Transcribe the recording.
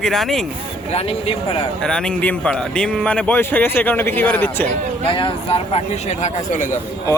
কি running? Running ডিম পাড়া। রানিং ডিম পাড়া। ডিম মানে বয়স হয়ে গেছে, এই কারণে বিক্রি করে দিচ্ছেন? ভাইয়া, যার পাখি সে ঢাকায় চলে যাবে। ও।